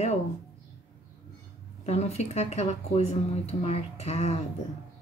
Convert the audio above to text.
Pra não ficar aquela coisa muito marcada.